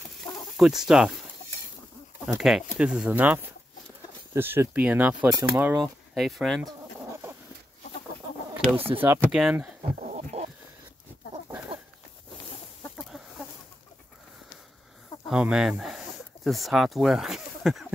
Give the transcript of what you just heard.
Good stuff. Okay, this is enough. This should be enough for tomorrow. Hey friend. Close this up again. Oh man, this is hard work.